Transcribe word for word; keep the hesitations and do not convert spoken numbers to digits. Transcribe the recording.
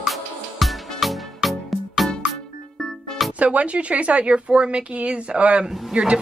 So once you trace out your four Mickeys, um, your different